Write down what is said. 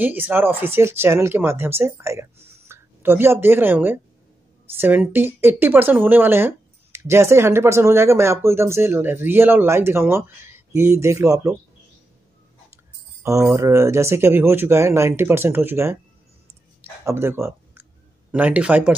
इसरार official channel के माध्यम से आएगा। तो अभी आप देख रहे होंगे 70-80% होने वाले हैं। जैसे ही 100% हो जाएगा मैं आपको एकदम से रियल और लाइव दिखाऊंगा, ये देख लो आप लोग। और जैसे कि अभी हो चुका है 90% हो चुका है। अब देखो आप 95%